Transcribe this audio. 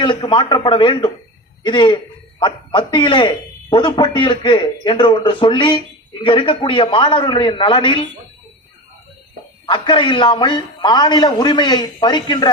மாற்றப்பட வேண்டும். இது மத்தியிலே பொதுப்பட்டியலுக்கு என்று ஒன்று சொல்லி இங்க இருக்கக்கூடிய மாணவர்களுடைய நலனில் அக்கறை இல்லாமல் மாநில உரிமையை பறிக்கின்ற.